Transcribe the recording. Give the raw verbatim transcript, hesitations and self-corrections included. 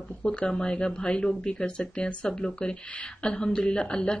बहुत काम आएगा। भाई लोग भी कर सकते हैं, सब लोग करें। अल्हम्दुलिल्लाह अल्लाह।